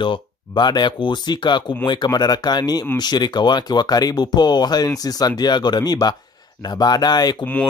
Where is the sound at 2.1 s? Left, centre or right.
Left.